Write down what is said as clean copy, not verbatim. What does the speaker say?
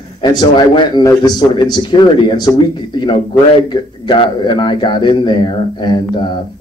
And so I went and this sort of insecurity, and so we, you know, Greg got and I got in there, and.